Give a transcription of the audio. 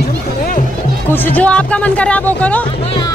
कुछ जो आपका मन करे आप वो करो।